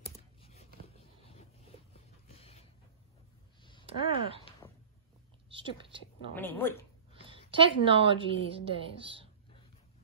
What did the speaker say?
Ah. Stupid technology. My name Woody. Technology these days.